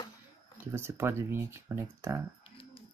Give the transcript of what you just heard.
Que você pode vir aqui conectar.